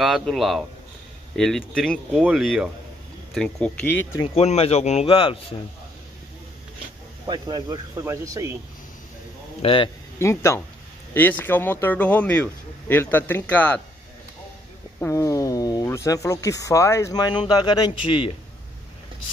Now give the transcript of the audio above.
Lá, ó. Ele trincou ali, ó. Trincou aqui, trincou em mais algum lugar, Luciano? Pai, que nós viu, acho que foi mais isso aí. É, então, esse que é o motor do Romilson. Ele tá trincado. O Luciano falou que faz, mas não dá garantia.